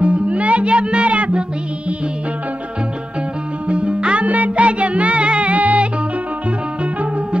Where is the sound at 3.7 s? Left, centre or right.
Right.